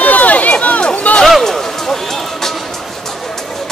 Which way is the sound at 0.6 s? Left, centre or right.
Left.